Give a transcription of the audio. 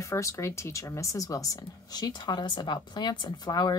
First grade teacher, Mrs. Wilson. She taught us about plants and flowers.